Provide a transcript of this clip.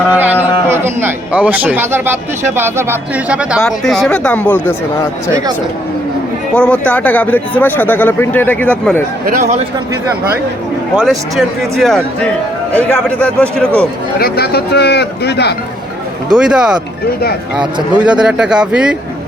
আনার প্রয়োজন নাই। অবশ্যই। এখন বাজার বাড়তি, সে বাজার বাড়তি হিসাবে দাম বলতে বাড়তি হিসেবে দাম বলতেছেন। আচ্ছা। ঠিক আছে। পরবর্তী আরেকটা গাভি দেখতেছি ভাই, সাদা কালো প্রিন্টে, এটা কি জাত মানের? এটা হলস্টাইন ফ্রিজিয়ান ভাই। Holstein Friesian. জি। এই গাভিটার দাঁত বয়স কিরকম? এটার দাঁত হচ্ছে দুই দাঁত। দুই দাঁত। দুই দাঁত। আচ্ছা, দুই দাঁতের একটা গাভি।